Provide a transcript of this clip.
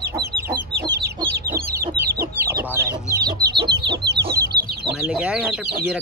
अब बाहर आएगी। मैं लेके आया यहाँ ये।